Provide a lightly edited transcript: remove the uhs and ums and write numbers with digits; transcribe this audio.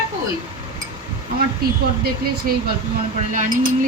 কই? আমার টিপট দেখলে সেই গল্প মনে পড়ে, লার্নিং ইংলিশ।